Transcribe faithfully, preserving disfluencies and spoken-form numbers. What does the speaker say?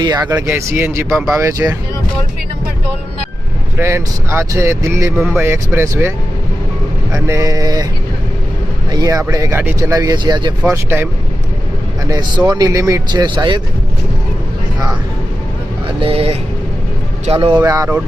આગળ ક્યાંય CNG pump આવે છે. એનો toll free number toll friends, આ છે દિલ્હી મુંબઈ એક્સપ્રેસ વે અને અહીંયા આપણે ગાડી ચલાવીએ છીએ આજે ફર્સ્ટ ટાઈમ અને સોની લિમિટ છે શાયદ. હા, અને ચાલો હવે આ રોડ.